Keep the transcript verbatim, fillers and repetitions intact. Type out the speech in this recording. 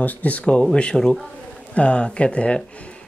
जिसको विश्वरूप कहते हैं।